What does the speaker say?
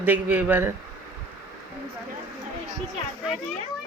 দেখবে এবার।